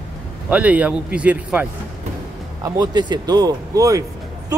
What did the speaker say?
Olha aí o piseiro que faz. Amortecedor, coifa,